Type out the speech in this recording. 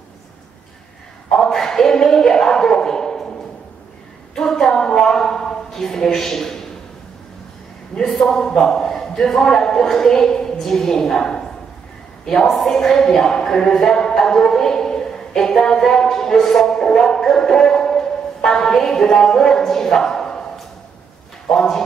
Entre aimer et adorer, tout un moi qui fléchit. Nous sommes bons devant la pureté divine. Et on sait très bien que le verbe adorer est un verbe qui ne s'emploie que pour parler de l'amour divin. On dit.